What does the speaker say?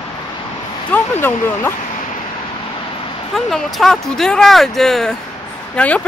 좁은 정도였나? 한 너무 차 두 대가 이제 양옆에.